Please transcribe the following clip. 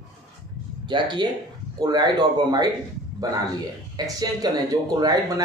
क्या किए, क्लोराइड और ब्रोमाइड बना लिए। एक्सचेंज करने, जो क्लोराइड बना।